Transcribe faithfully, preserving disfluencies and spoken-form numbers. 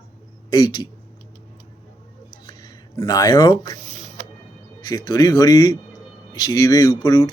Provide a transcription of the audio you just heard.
এইটি। নায়ক সে তড়িঘড়ি সিঁড়ি বেয়ে উপরে।